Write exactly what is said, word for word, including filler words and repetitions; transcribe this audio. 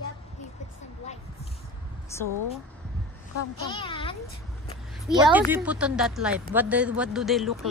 Yep, we put some lights. So, come, come. And we also What did we put on that light? What did, what do they look